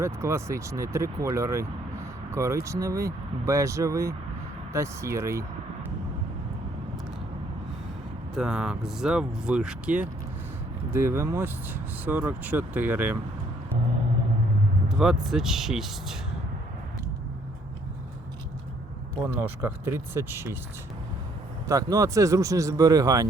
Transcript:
Класичний, три кольори: коричневий, бежевий та сірий. Так, заввишки. Дивимось, 44. 26. По ножках 36. Так, ну а це зручність зберігання.